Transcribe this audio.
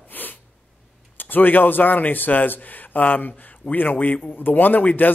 So he goes on and he says, the one that we